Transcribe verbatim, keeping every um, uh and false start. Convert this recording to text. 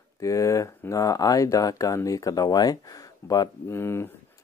Te nga ai da ka ni ka dawai but.